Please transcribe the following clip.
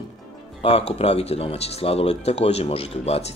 A ako pravite domaći sladoled, takođe možete ubaciti.